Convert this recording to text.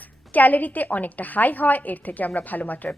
ক্যালোরিতে অনেকটা হাই হয়, এর থেকে আমরা ভালো মাত্রার।